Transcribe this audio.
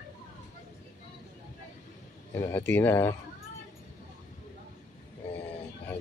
Yan, hati na. Ayan.